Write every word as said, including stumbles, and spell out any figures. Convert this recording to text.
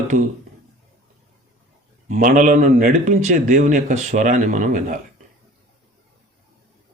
మనలను నడిపించే దేవుని యొక్క స్వరాన్ని మనం వినాలి.